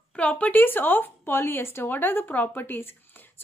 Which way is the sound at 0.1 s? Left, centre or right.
Left.